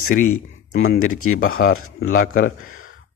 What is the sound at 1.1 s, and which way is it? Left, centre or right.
Speech, left.